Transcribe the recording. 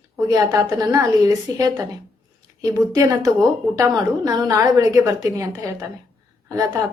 ಹೋಗಿ ಆ ತಾತನನ್ನ ಅಲ್ಲಿ ಇಳಿಸಿ ಹೇಳ್ತಾನೆ, ಈ ಬುತ್ತಿಯನ್ನ ತಗೋ, ಊಟ ಮಾಡು, ನಾನು ನಾಳೆ ಬೆಳಗ್ಗೆ ಬರ್ತೀನಿ ಅಂತ ಹೇಳ್ತಾನೆ. ಆಗ.